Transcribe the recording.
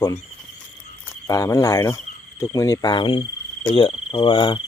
ผม ปลามันหลายเนาะทุกมื้อนี้ปลามันก็เยอะ เพราะว่า